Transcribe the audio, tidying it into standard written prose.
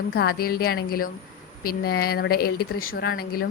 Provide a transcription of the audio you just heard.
Khadi LD ആണെങ്കിലും പിന്നെ നമ്മുടെ LD Thrissur ആണെങ്കിലും.